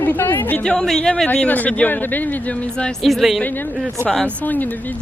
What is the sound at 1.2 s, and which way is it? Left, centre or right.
Speech, left.